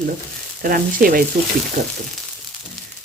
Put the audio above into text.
तर आम्ही शेवाईचं उपीट करतो.